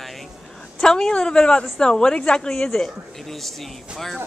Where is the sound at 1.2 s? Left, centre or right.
Centre.